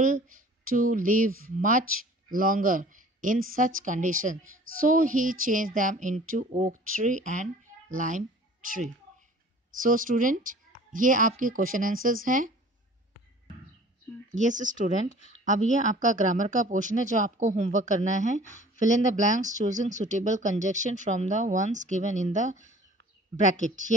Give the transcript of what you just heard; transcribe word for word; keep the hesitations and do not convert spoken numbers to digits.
To live much longer in such condition. So he changed them into oak tree and lime tree. So student, ये आपके question answers हैं। Yes student, अब ये आपका grammar का portion है जो आपको होमवर्क करना है। Fill in the blanks choosing suitable conjunction from the ones given in the bracket.